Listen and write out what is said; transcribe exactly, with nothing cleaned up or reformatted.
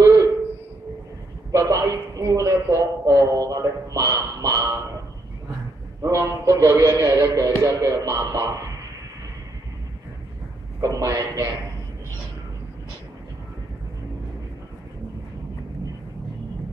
Bapak ibu nek pokok kalih mama. Wong penggaweane gara-gara kayak mama. Kemenyek.